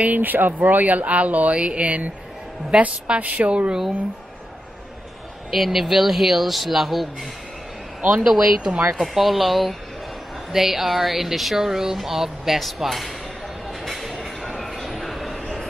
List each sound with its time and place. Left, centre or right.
0.0 s speech: right
1.6 s a woman's voice: centre
5.5 s speech: centre
8.1 s speech: centre
9.0 s speech: centre
13.7 s a sound: centre